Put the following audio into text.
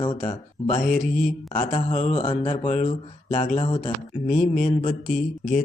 नव्हता. बाहेरही आता हळूहळू अंधार पडू लागला होता. मी मेणबत्ती घेत.